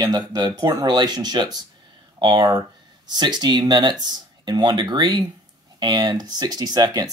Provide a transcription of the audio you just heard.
And the important relationships are 60 minutes in 1 degree and 60 seconds.